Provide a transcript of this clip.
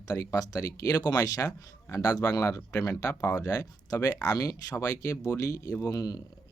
তারিখ, 5 তারিখ এরকম আইসা ডাচ বাংলার পেমেন্টটা পাওয়া যায়। তবে আমি সবাইকে বলি এবং